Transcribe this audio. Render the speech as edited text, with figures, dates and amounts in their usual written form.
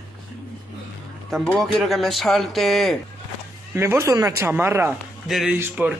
Tampoco quiero que me salte. Me he puesto una chamarra. Diréis, ¿por